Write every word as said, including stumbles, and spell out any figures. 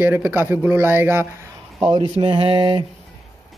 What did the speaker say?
चेहरे पे काफ़ी ग्लो लाएगा। और इसमें है।